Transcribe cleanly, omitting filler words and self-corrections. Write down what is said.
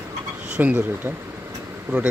সুন্দর এটা পুরোটা।